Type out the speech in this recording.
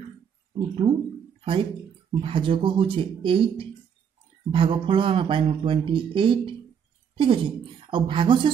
225, ଭାଜକ ହଉଛେ 8, ଭାଗଫଳ ଆମେ ପାଇନୁ 28, ଠିକ୍ ଅଛି। ଆଉ ଭାଗଶେଷ।